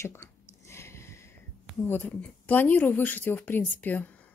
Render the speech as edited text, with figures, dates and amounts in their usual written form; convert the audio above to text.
Вот. Планирую вышить его, в принципе,